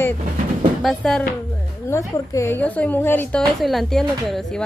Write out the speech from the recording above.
Va a estar, no es porque yo soy mujer y todo eso y la entiendo, pero sí va.